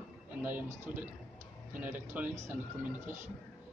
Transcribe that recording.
and I am a student in electronics and communication.